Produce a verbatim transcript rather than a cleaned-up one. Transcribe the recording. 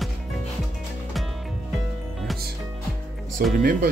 All right. So remember,